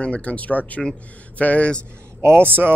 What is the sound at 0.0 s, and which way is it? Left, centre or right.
Speech, left.